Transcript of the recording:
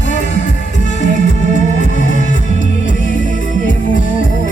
แห่งโขงชีมู